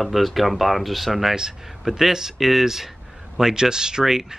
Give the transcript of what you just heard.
Those gum bottoms are so nice. But this is like just straight.